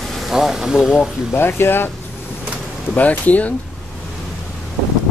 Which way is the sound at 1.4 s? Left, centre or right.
Left.